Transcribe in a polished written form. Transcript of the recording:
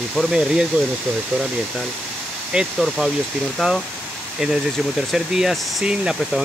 Informe de riesgo de nuestro gestor ambiental Héctor Fabio Espino Hurtado en el 13º día sin la prestación.